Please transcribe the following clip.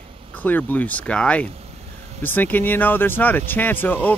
Clear blue sky. I was thinking, you know, there's not a chance